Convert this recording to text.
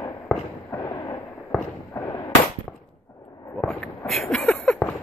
Fuck.